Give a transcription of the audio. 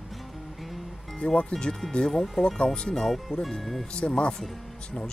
Eu acredito que devam colocar um sinal por ali, um semáforo, um sinal de